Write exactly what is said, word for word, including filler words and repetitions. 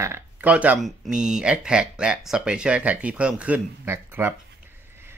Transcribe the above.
ก็จะมี Attack และ Special Attack ที่เพิ่มขึ้นนะครับ